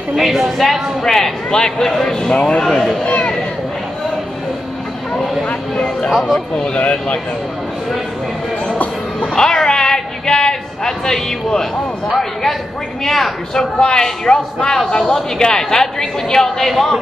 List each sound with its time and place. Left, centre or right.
0.1 s a woman's voice: centre
1.0 s a woman's voice: centre
2.3 s speech: left
6.0 s a woman's voice: centre
6.5 s speech: left
6.8 s speech: left
8.6 s music: left
9.3 s a sound: centre
12.1 s a woman's voice: centre
13.7 s a woman's voice: centre